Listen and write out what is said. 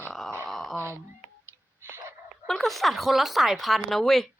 มันก็สัตว์คนละสายพันธุ์นะเว้ย